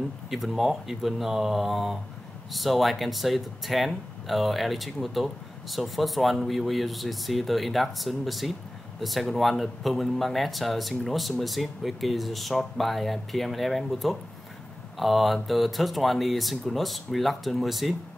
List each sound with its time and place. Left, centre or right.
0.3 s speech: centre